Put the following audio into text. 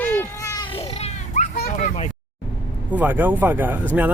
Uwaga, uwaga, zmiana.